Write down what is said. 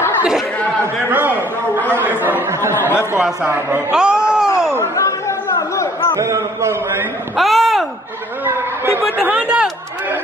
Let's go outside, bro. Oh! Oh! He put the hand up.